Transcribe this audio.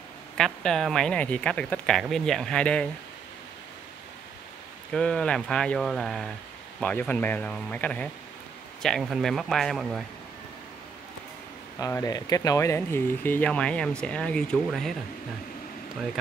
Cắt máy này thì cắt được tất cả các biên dạng 2D nhé. Cứ làm file vô là bỏ vô phần mềm là máy cắt được hết. Chạy phần mềm Mark 3 nha mọi người. Để kết nối đến thì khi giao máy em sẽ ghi chú ở đây hết rồi. Này.